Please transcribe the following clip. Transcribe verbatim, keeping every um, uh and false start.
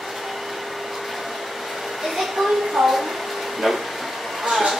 Is it going home? Nope. It's just